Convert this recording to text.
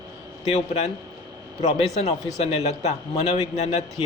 તે ઉપરાંત પ્રોબેશન ઓફિસરને લગતા મનોવિજ્ઞાનના.